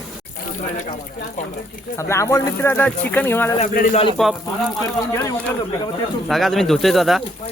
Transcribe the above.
आपला अमोल मित्र आता चिकन घेऊन आलेला आपल्याकडे लॉलीपॉप. बघा तुम्ही, धुतोय तो आता.